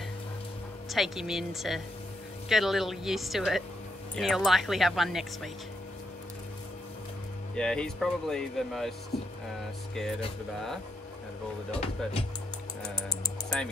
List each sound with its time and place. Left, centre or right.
0.8 s speech: centre
7.5 s speech: centre
11.8 s speech: left
13.5 s speech: centre